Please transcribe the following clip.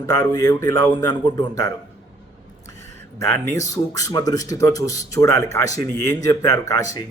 ఉంటారు, ఏమిటి ఇలా ఉంది అనుకుంటూ ఉంటారు. దాన్ని సూక్ష్మ దృష్టితో చూడాలి. కాశీని ఏం చెప్పారు కాశీ?